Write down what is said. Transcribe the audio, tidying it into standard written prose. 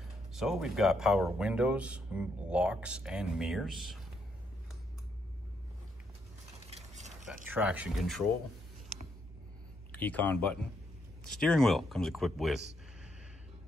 So we've got power windows, locks, and mirrors. Got traction control, econ button. Steering wheel comes equipped with